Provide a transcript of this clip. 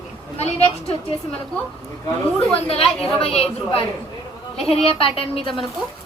మళ్ళీ నెక్స్ట్ వచ్చేసి మనకు 325 రూపాయలు. లెహరియా ప్యాటర్న్ మీద మనకు.